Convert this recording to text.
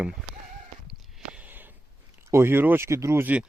Огірочки, друзі,